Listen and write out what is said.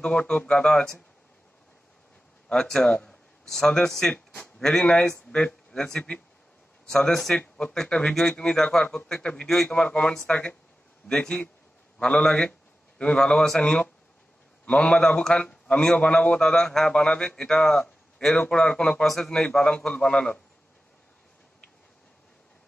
দেবো, টোপ গাদা আছে। আচ্ছা, স্বদেশ seat, very nice bait recipe. Swadesh seat, প্রত্যেকটা ভিডিওই তুমি দেখো আর প্রত্যেকটা ভিডিওই তোমার কমেন্টস থাকে, দেখি ভালো লাগে, তুমি ভালোবাসা নিও। মোহাম্মদ আবু খান, আমিও বানাবো দাদা। হ্যাঁ বানাবে, এটা এর উপর আর কোনো প্রসেস নেই বাদাম খোল বানানোর।